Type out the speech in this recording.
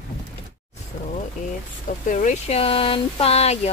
So, it's Operation Fire.